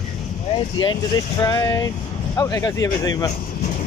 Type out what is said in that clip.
Where's the end of this train? Oh, there goes the other Zoomer.